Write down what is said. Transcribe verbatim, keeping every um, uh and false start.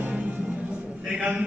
Te